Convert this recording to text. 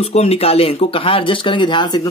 उसको हम निकाले, इनको कहाँ एडजस्ट करेंगे ध्यान से एकदम।